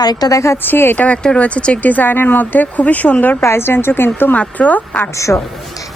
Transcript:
আরেকটা দেখাচ্ছি, এটাও একটা রয়েছে চেক ডিজাইনের মধ্যে, খুবই সুন্দর। প্রাইস রেঞ্জও কিন্তু মাত্র 800।